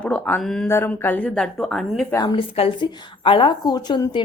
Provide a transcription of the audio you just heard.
అందరం కలిసి, దట్ అన్ని ఫ్యామిలీస్ కలిసి అలా కూర్చొని.